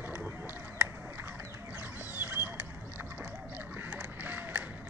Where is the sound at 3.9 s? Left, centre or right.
Right.